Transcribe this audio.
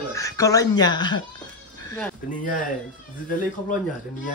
ခီဖျိညၣ်, တနံၤညါ, သုတလ့ခီဖျိညၣ်တနံၤညါ.